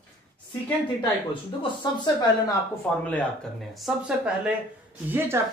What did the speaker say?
Secant theta equals to, देखो सबसे पहले ना आपको फॉर्मूले याद करने हैं। सबसे पहले ये चैप्टर।